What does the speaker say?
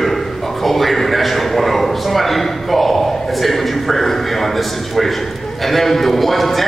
A co-laborer, that's your one over. Somebody you can call and say, would you pray with me on this situation? And then the one down.